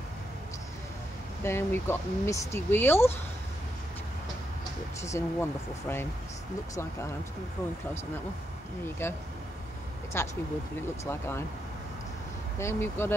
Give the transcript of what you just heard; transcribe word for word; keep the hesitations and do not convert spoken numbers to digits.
Then we've got Misty Wheel, which is in a wonderful frame. It looks like iron. I'm just going to go in close on that one. There you go. It's actually wood, but it looks like iron. Then we've got a